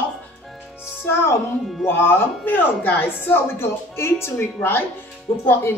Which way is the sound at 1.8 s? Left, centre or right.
Left.